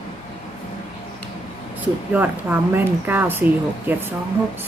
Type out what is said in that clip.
สุดยอดความแม่น 9467264